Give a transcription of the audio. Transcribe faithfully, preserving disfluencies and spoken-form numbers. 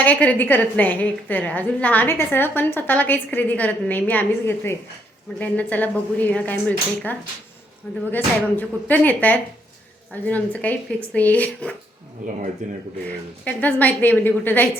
काही खरेदी करत नाही एक तर अजून लहान आहे तसं, पण स्वतःला काहीच खरेदी करत नाही मी, आम्हीच घेतोय. म्हटलं यांना चला बघून येऊया काय मिळतंय का. आता बघा साहेब आमचे कुठं नेत आहेत, अजून आमचं काही फिक्स नाही आहे. मला माहिती नाही कुठे जायचं. त्यांनाच माहीत नाही म्हणजे कुठं जायचं.